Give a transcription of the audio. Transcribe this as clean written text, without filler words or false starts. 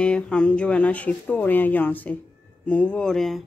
हम जो है ना शिफ्ट हो रहे हैं, यहाँ से मूव हो रहे हैं।